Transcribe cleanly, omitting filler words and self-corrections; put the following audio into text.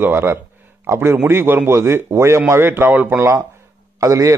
வர்றார். அப்படி ஒரு முடிவுக்கு வரும்போது ஓஎம்மாவே ட்ராவல் பண்ணலாம், அதுலேயே.